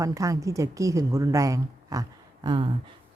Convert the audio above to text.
ค่อนข้างที่จะขี้หึงรุนแรงค่ะ